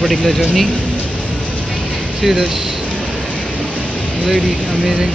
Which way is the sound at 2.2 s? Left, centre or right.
Centre.